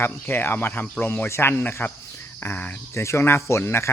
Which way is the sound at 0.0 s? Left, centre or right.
Left.